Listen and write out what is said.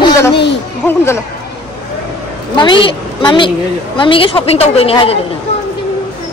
ꯈꯨꯝꯖꯜꯂꯣ, ꯃꯈꯨꯝ ꯈꯨꯝꯖꯜꯂꯣ꯫ ꯃꯃꯤꯒꯤ ꯁꯣꯞꯄꯤꯡ ꯇꯧꯗꯣꯏꯅꯦ ꯍꯥꯏꯗꯨꯗꯤ꯫